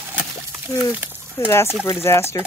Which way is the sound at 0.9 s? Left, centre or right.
Centre.